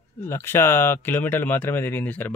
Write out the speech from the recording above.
1,00,000 కిలోమీటర్లు మాత్రమే తిరిగింది సార్.